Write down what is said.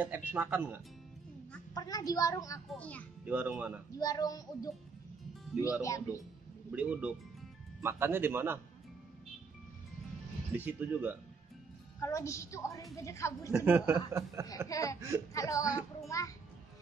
Epis makan nggak? Pernah di warung aku. Iya. Di warung mana? Di warung uduk. Di warung uduk. Beli uduk. Makannya di mana? Di situ juga. Kalau di situ orang pada kabur semua. Kalau ke rumah.